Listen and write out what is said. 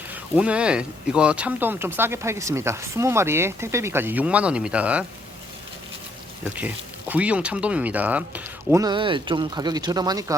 오늘 이거 참돔 좀 싸게 팔겠습니다. 20마리에 택배비까지 6만원입니다. 이렇게 구이용 참돔입니다. 오늘 좀 가격이 저렴하니까.